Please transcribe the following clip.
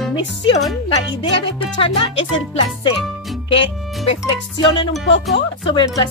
Misión, la idea de esta charla es el placer, que reflexionen un poco sobre el placer.